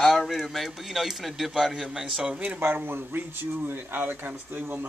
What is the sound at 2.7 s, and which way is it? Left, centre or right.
Speech, right.